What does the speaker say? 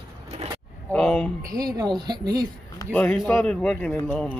He knows. Well, he started working in.